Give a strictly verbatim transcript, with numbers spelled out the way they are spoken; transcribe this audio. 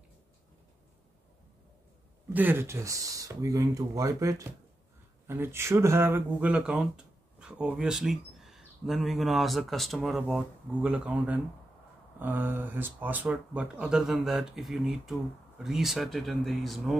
There it is. We're going to wipe it, and it should have a Google account, obviously. Then we're gonna ask the customer about Google account and uh, his password. But other than that, if you need to reset it and there is no